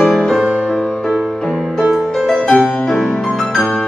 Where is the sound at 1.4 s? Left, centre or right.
Centre.